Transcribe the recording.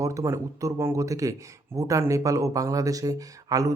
বর্তমানে উত্তরবঙ্গ থেকে ভুটান, নেপাল ও বাংলাদেশে আলু।